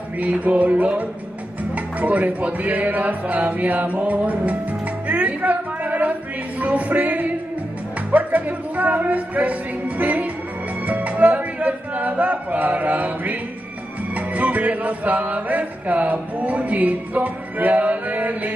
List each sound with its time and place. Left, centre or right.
0.2 s music: right